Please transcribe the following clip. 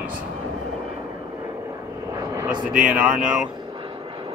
Lets the DNR know.